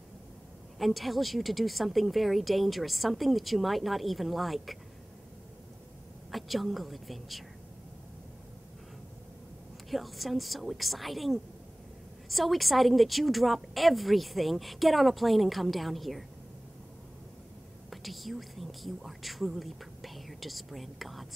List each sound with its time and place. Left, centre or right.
0.7 s a woman's voice: centre
6.3 s a woman's voice: centre
9.8 s a woman's voice: centre
17.8 s a woman's voice: centre